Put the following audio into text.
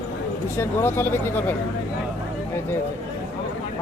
20-এর গোড়া তাহলে বিক্রি করবেন। এই যে, এই যে।